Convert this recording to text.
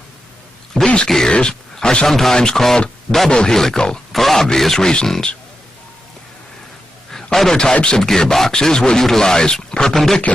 These gears are sometimes called double helical for obvious reasons. Other types of gearboxes will utilize perpendicular.